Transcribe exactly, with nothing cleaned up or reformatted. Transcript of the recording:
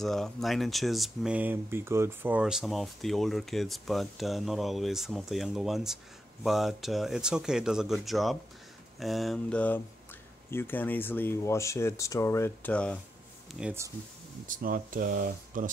Uh, nine inches may be good for some of the older kids, but uh, not always some of the younger ones. But uh, it's okay, it does a good job, and uh, you can easily wash it, store it. Uh, it's, it's not uh, gonna